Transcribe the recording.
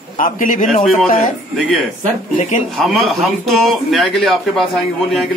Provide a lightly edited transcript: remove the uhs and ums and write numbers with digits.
आपके लिए भिन्न हो सकता है। देखिए सर, लेकिन हम तो न्याय के लिए आपके पास आएंगे, वो न्याय के।